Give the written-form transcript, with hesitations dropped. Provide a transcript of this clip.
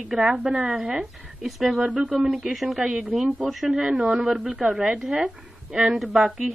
Graph बनाया है, इसमें वर्बल कम्युनिकेशन का ये ग्रीन पोर्शन है, नॉन वर्बल का रेड है एंड बाकी।